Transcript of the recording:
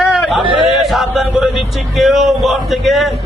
আপনাদের সাবধান করে দিচ্ছি, কেউ ঘর থেকে।